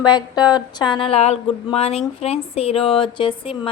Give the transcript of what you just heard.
Back to our channel all good morning friends. ఈరోజు వచ్చేసి.